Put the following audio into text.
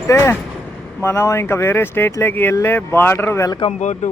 అయితే మనం ఇంకా వేరే స్టేట్లోకి వెళ్ళే border welcome board.